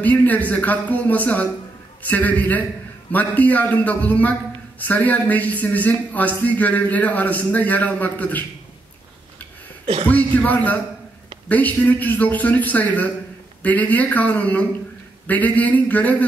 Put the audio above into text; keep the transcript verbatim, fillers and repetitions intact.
Bir nebze katkı olması sebebiyle maddi yardımda bulunmak Sarıyer Meclisimizin asli görevleri arasında yer almaktadır. Bu itibarla beş bin üç yüz doksan üç sayılı Belediye Kanunu'nun belediyenin görev ve